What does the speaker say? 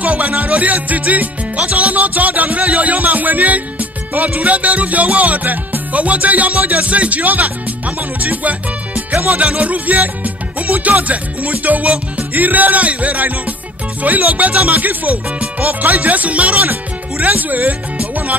Kọwẹ na ro ri etiti, ọtọlọ nọ otọ ọda nu re yo yoma wẹni. Otu re be ruvie ohwo ọdẹ, ohwo te yọ ọmọ je se Jihova, amọ nu ti ghwẹ. Keme ọdẹ nọ ruvie, umuto ọdẹ, umuto ohwo, irera ivera ino. Ifo ilo gbe ta maki fo, ọkọ Jesu ma rọ na, urezue, ohwo nọ.